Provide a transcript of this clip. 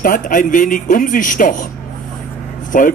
Stadt ein wenig um sich stoch.